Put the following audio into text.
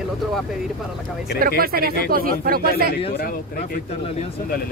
El otro va a pedir para la cabeza. Pero ¿cuál sería su posición? ¿Pero cuál ¿Va a afectar la alianza?